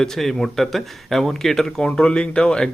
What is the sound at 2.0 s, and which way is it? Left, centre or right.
Speech, centre.